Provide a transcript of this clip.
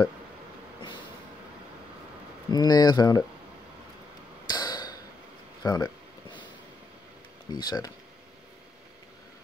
Nah, found it. Found it. He said.